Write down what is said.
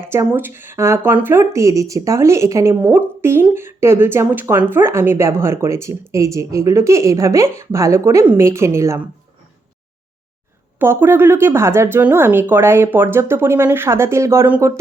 চামচ কর্নফ্লাওয়ার দিয়ে দিচ্ছি। তাহলে এখানে মোট 3 টেবিল চামচ কর্নফ্লাওয়ার আমি ব্যবহার করেছি। এই যে এগুলোকে এইভাবে ভালো করে মেখে নিলাম। পকোড়াগুলোকে ভাজার জন্য আমি কড়াইয়ে পর্যাপ্ত পরিমাণে সাদা তেল গরম করতে